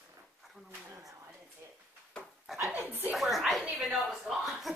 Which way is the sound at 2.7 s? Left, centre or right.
Right.